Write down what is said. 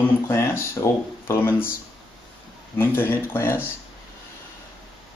Mundo conhece, ou pelo menos muita gente conhece.